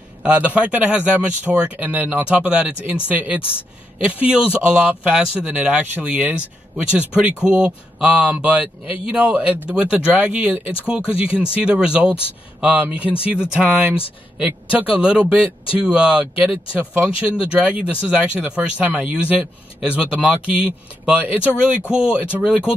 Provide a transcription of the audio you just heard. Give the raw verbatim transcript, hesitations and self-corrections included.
Uh, the fact that it has that much torque, and then on top of that, it's instant. It's it feels a lot faster than it actually is, which is pretty cool. Um, but you know, with the Dragy, it's cool because you can see the results. Um, you can see the times. It took a little bit to uh, get it to function, the Dragy. This is actually the first time I use it, is with the Mach-E. But it's a really cool, it's a really cool